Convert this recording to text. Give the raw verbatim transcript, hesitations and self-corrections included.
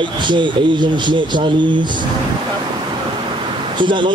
She ain't Asian. She ain't Chinese. She's not none.